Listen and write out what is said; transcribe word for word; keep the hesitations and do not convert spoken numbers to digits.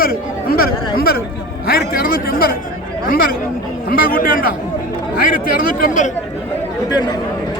അമ്പത് അമ്പത് ആയിരത്തി അറുന്നൂറ്റി അമ്പത് അമ്പത് അമ്പത് കൂട്ടിയുണ്ടോ? ആയിരത്തി അറുന്നൂറ്റി അമ്പത് കൂട്ടിയുണ്ടോ?